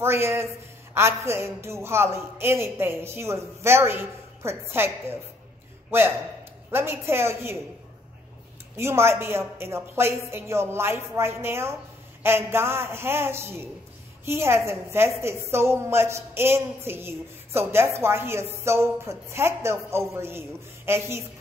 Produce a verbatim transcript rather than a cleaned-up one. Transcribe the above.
Friends. I couldn't do hardly anything. She was very protective. Well, let me tell you, you might be in a place in your life right now, and God has you. He has invested so much into you. So that's why he is so protective over you. And he's